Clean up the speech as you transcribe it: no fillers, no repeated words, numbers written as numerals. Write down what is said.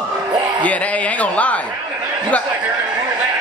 Yeah, that ain't gonna lie. You got.